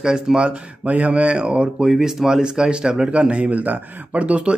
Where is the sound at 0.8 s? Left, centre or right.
Right.